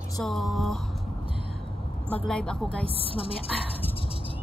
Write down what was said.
So, mag-live ako guys mamaya.